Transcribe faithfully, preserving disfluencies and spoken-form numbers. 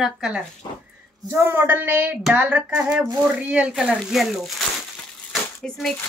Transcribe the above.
Colour जो model ने डाल रखा है वो real colour yellow, इसमें।